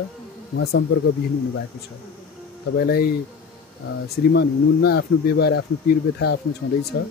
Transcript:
उहाँ सम्पर्कविहीन हुनुभएको छ। तपाईँलाई श्रीमान हुनुहुन्न, आफ्नो व्यवहार, आफ्नो पीर व्यथा आफ्नो छँदैछ।